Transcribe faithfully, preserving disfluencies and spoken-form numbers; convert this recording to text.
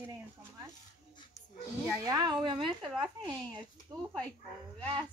Miren el comal. Y allá obviamente lo hacen en estufa y con gas.